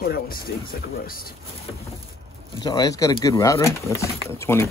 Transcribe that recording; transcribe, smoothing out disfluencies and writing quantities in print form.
Oh, that one stinks like rust. It's all right. It's got a good router. That's a 20.